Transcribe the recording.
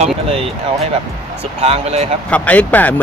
ก็เลยเอาให้แบบสุดทางไปเลยครับ ขับ iX8